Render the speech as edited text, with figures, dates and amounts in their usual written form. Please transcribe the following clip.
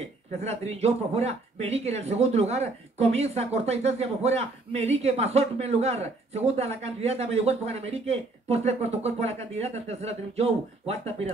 Tercera Dream Joe por fuera, Melique en el segundo lugar, comienza a cortar distancia por fuera, Melique pasó al primer lugar. Segunda la candidata, medio cuerpo gana Melique, por tres cuartos cuerpos la candidata, tercera Dream Joe, cuarta.